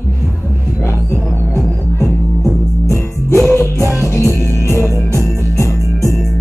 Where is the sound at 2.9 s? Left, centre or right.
Left.